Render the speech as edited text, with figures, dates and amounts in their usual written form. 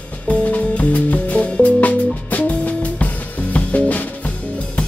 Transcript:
(no speech)